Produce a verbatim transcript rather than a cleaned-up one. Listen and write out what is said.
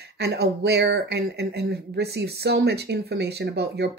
and aware and, and, and receive so much information about your